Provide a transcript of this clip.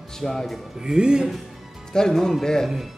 知らないけど。2人飲んで、